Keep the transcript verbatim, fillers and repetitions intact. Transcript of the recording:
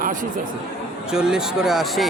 আশি আছে। চল্লিশ করে আশি।